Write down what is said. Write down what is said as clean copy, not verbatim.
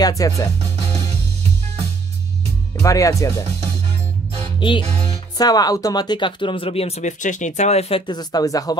Wariacja C. Wariacja D. I cała automatyka, którą zrobiłem sobie wcześniej, całe efekty zostały zachowane.